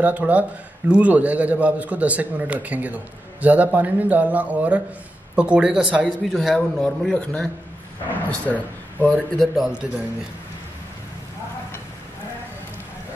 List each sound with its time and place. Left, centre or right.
0.0 s a man's voice: centre
6.8 s a man's voice: centre
9.4 s speech: centre